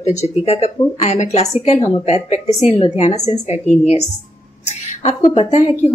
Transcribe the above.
Jyotika Kapoor. I am a classical homeopath practicing in Ludhiana since 13 years. आपको पता है कि